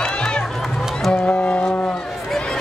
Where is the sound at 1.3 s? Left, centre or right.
Left.